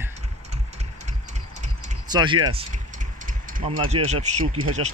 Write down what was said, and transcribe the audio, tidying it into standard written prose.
Coś jest. Mam nadzieję, że pszczółki chociaż